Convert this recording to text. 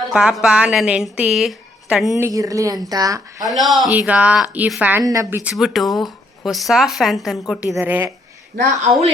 ಪಾಪ ನನ್ನ ಹೆಂಡ್ತಿ ತಣ್ಣಗಿರ್ಲಿ ಅಂತ ಈಗ ಈ ಫ್ಯಾನ್ನ ಬಿಚ್ಬಿಟ್ಟು ಹೊಸ ಫ್ಯಾನ್ ತಂದ್ಕೊಟ್ಟಿದ್ದಾರೆ. ನಾ ಅವಳು.